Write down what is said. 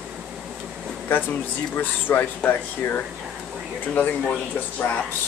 Got some zebra stripes back here, which are nothing more than just wraps.